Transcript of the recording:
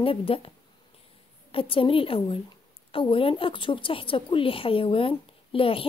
نبدأ التمرين الأول. أولا أكتب تحت كل حيوان لاحم.